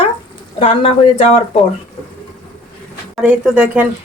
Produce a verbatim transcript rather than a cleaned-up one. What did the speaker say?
রান্না হয়ে যাওয়ার পর। আর এই তো দেখেন।